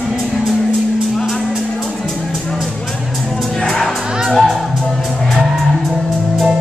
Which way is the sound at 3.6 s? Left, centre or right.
Centre.